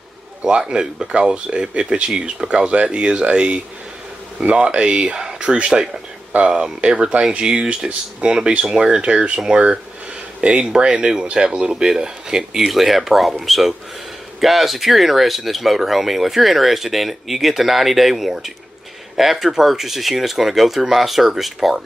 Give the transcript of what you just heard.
Like new, because if it's used, because that is not a true statement. Everything's used. It's going to be some wear and tear somewhere, and even brand new ones have a little bit of, can usually have problems. So guys, if you're interested in this motorhome anyway, if you're interested in it, you get the 90-day warranty. After purchase, this unit's going to go through my service department.